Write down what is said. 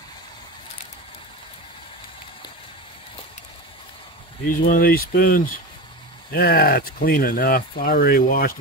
Use one of these spoons. Yeah, it's clean enough. I already washed